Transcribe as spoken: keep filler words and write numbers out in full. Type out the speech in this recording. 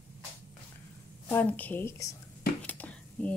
Pancakes.